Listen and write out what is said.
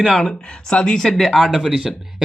ഇതിനാണ് സതീശന്റെ ആ ഡെഫിനിഷൻ.